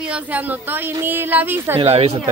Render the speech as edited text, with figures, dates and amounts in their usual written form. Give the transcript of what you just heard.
Se anotó y ni la visa. Ni la visa.